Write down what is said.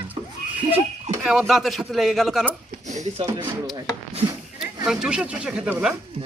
আমার দাঁতের সাথে লেগে গেল কেন? এটি চকলেট গুঁড়ো ভাই। মানে চুষে চুষে খেতে হবে না?